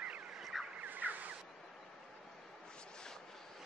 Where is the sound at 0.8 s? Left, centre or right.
Right.